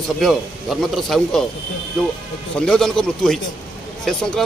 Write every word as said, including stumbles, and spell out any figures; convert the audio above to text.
ସଭ୍ୟ ଧର୍ମେନ୍ଦ୍ର ସାହୁଙ୍କ ଯେଉଁ ସନ୍ଦେହଜନକ ମୃତ୍ୟୁ ହୋଇଛି, ସେ ସଂକ୍ରାନ୍ତ।